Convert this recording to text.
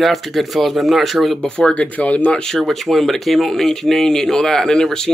After Goodfellas, but I'm not sure was it before Goodfellas. I'm not sure which one, but it came out in 1990, I know that, and I never seen